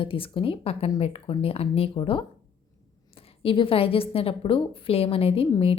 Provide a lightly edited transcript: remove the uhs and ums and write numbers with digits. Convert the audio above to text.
తీసుకుని పక్కన పెట్టుకోండి అన్నీ కూడా. ఇవి ఫ్రై చేసుకునేటప్పుడు ఫ్లేమ్ అనేది మీడియం.